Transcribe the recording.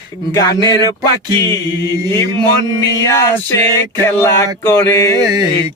গানের পাখি মন নিয়ে আসে খেলা করে।